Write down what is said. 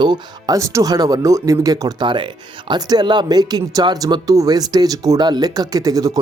ಅಷ್ಟು ಹಣವನ್ನು ನಿಮಗೆ ಕೊಡ್ತಾರೆ. ಅಷ್ಟೇ ಅಲ್ಲ, ಮೇಕಿಂಗ್ ಚಾರ್ಜ್ ಮತ್ತು ವೇಸ್ಟೇಜ್ ಕೂಡ ಲೆಕ್ಕಕ್ಕೆ ತೆಗೆದುಕೊಳ್ಳ.